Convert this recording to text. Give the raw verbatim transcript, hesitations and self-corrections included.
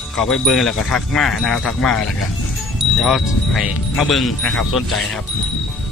เข้าไปเบิ่งแล้วก็ทักมานะครับทักมาแล้วก็ เดี๋ยวให้มาเบิ่งนะครับสนใจนะครับ